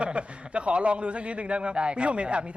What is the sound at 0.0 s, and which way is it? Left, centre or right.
A man's voice, right.